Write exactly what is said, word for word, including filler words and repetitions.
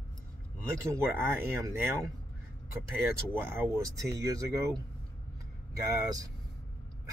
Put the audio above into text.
Looking where I am now compared to what I was ten years ago, guys,